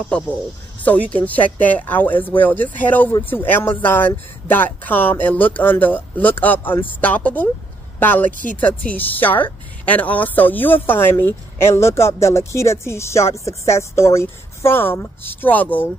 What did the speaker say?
Unstoppable. So you can check that out as well. Just head over to Amazon.com and look up Unstoppable by Laketta T. Sharp. And also you will find me and look up the Laketta T. Sharp success story from struggle